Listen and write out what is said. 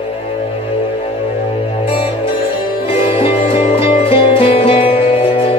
(no speech)